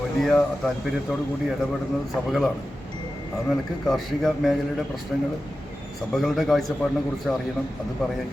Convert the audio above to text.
വലിയ താല്പര്യത്തോടു കൂടി ഇടപെടുന്നത് സഭകളാണ്. ആ നിലക്ക് കാർഷിക മേഖലയുടെ പ്രശ്നങ്ങൾ സഭകളുടെ കാഴ്ചപ്പാടിനെ കുറിച്ച് അറിയണം. അത് പറയാൻ.